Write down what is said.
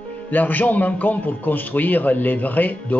L'argent manquant pour construire les vrais